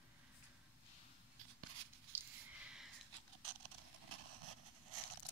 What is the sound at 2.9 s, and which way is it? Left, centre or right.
Vehicle, right.